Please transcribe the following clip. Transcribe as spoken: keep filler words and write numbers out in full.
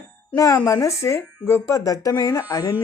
నా మనస్సే గొప్ప దట్టమైన అరణ్యం.